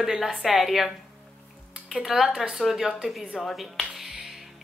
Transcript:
Della serie, che tra l'altro è solo di 8 episodi.